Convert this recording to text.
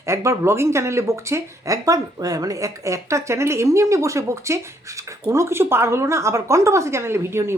একবার ব্লগিং চ্যানেলে বকছে, একবার মানে একটা চ্যানেলে এমনি এমনি বসে বকছে, কোনো কিছু পার হলো না, আবার কন্ট্রোভার্সি চ্যানেলে ভিডিও নিয়ে।